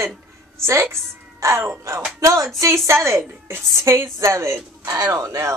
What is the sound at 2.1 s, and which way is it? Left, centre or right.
Speech, right.